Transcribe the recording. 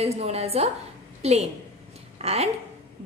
Is known as a plain, and